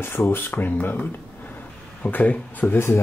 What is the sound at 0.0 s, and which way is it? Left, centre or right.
Speech, left.